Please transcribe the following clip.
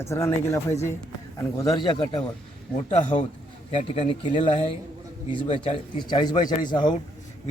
कचरा नाही गेला पाहिजे आणि गोदावरीच्या काठावर मोठा हौद या ठिकाणी केलेला आहे. 20 bye 40, 30, 40 bye 40 हौद.